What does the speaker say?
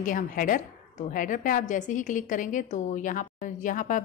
हम हेडर। तो हेडर पे आप जैसे ही क्लिक करेंगे तो यहाँ पर आप